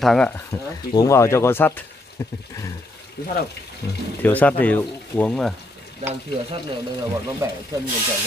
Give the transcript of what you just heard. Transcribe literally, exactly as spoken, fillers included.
Thắng ạ. Uống vào cho có sắt. Thiếu sắt không? Thiếu sắt thì uống mà. Đang thừa sắt này, bây giờ bọn nó bẻ chân còn chẳng.